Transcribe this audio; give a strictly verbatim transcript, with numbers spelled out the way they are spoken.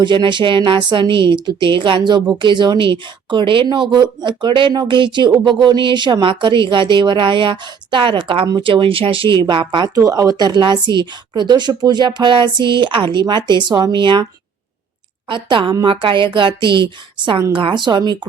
भोजन शयनासनी तुते गांजो भुके जोनी कडे नो कडे नो घ्यायची उबगोनी क्षमा करी गा देवराया. तारक आमुच्या वंशाशी बापा तू अवतरलासी प्रदोष पूजा फळासी आली माते स्वामिया. आता आम्हा काय गाती सांगा स्वामी.